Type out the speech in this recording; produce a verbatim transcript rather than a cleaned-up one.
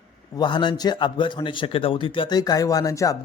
वाहनांचे अपघात होण्याची शक्यता होती. त्यातही काही वाहनांचे अपघात.